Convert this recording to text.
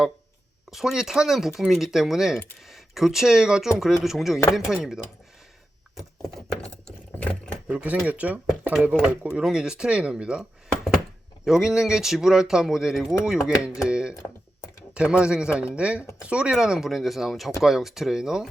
손이 타는 부품이기 때문에 교체가 좀 그래도 종종 있는 편입니다. 이렇게 생겼죠? 다 레버가 있고, 이런 게 이제 strainer입니다. 여기 있는 게 지브랄타 모델이고, 요게 이제 대만 생산인데 솔이라는 브랜드에서 나온 저가형 strainer.